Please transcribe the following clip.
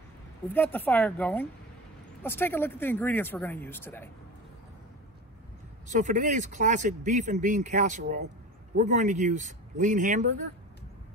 We've got the fire going. Let's take a look at the ingredients we're going to use today. So for today's classic beef and bean casserole, we're going to use lean hamburger,